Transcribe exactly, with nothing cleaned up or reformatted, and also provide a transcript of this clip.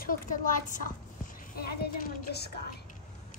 Took the lights off and added them on this guy.